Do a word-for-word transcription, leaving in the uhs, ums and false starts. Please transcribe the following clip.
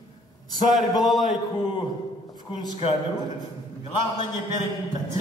Царь балалайку в кунсткамеру. Главное не перепутать.